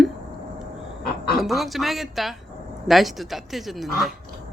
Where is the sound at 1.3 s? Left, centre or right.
Centre.